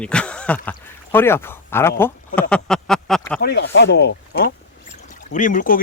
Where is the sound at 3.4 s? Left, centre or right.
Left.